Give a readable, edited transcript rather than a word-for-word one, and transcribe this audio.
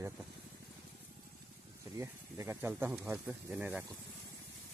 जाता। चलिए देखा चलता हूँ घर पे जनेरा को।